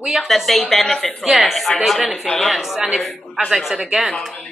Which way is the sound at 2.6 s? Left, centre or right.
Centre.